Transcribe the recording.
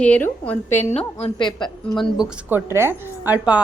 Chair, ಒಂದು pen, ಒಂದು paper, ಒಂದು ಬುಕ್ಸ್ ಕೊಟ್ಟರೆ ಅವಳು.